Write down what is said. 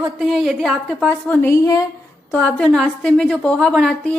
होते हैं, यदि आपके पास वो नहीं है तो आप जो नाश्ते में जो पोहा बनाती